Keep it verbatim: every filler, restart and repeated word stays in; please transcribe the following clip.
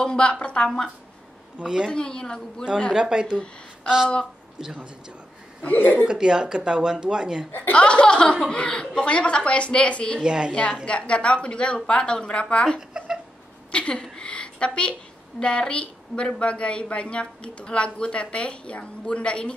Lomba pertama. Aku Oh iya? tuh nyanyiin lagu Bunda. Tahun berapa itu? Uh, Udah nggak usah jawab. Nanti aku ketia- ketahuan tuanya. Oh, pokoknya pas aku S D sih. Ya, Ya, ya, ya. Gak, gak tahu, aku juga lupa tahun berapa. Tapi dari berbagai banyak gitu lagu Teteh yang Bunda ini.